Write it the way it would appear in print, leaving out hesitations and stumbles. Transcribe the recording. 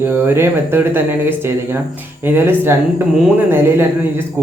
ഒരേ മെത്തേഡിൽ തന്നെയാണ് ഗൈസ് ചെയ്തേക്കണം. ഏതായാലും 2-3 നിലയിലായിട്ടാണ് ഈ സ്കൂൾ.